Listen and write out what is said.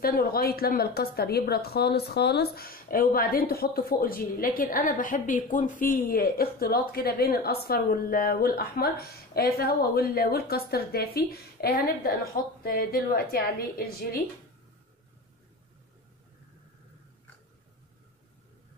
لغاية لما الكاستر يبرد خالص خالص، وبعدين تحط فوق الجيلي. لكن أنا بحب يكون في اختلاط كده بين الأصفر والأحمر، فهو والكاستر دافي. هنبدأ نحط دلوقتي عليه الجيلي.